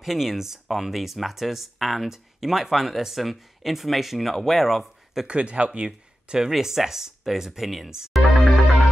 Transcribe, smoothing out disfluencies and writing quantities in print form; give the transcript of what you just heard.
Opinions on these matters, and you might find that there's some information you're not aware of that could help you to reassess those opinions.